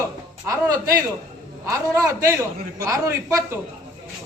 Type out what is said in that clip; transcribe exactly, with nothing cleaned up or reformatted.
ಆರ್ನೂರ ಹದಿನೈದು, ಆರ್ನೂರ ಹದಿನೈದು, ಆರ್ನೂರ ಇಪ್ಪತ್ತು.